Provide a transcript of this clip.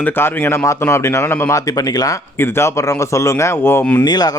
வந்து கார்விங் என்ன மாற்றணும் அப்படின்னாலும் நம்ம மாற்றி பண்ணிக்கலாம். இது தேவைப்படுறவங்க சொல்லுங்கள். நீள.